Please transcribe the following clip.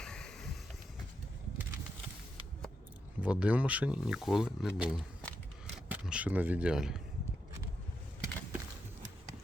Води в машині ніколи не було. Машина в ідеалі.